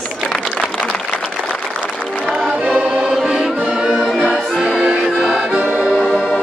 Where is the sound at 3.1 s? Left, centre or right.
Centre.